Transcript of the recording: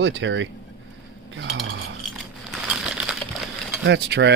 Military. God. That's trash.